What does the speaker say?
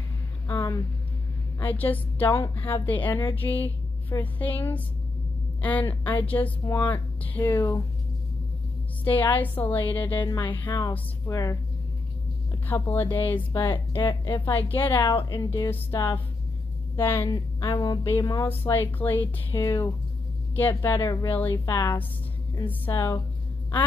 I just don't have the energy for things, and I just want to stay isolated in my house for a couple of days. But if I get out and do stuff, then I will be most likely to get better really fast. And so I